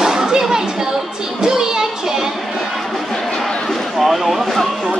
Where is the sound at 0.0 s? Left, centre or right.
Right.